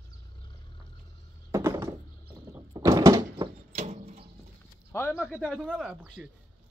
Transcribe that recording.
هاي ما كنت نبع بكشيت.